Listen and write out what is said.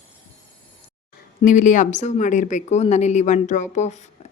ನೀವಿಲ್ಲಿ ಅಬ್ಸರ್ವ್ ಮಾಡಿರಬೇಕು, ನಾನಿಲ್ಲಿ one drop of.